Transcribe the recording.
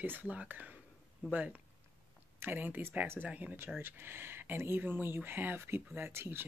His flock, but it ain't these pastors out here in the church. And even when you have people that teach